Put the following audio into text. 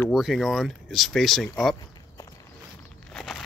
You're working on is facing up.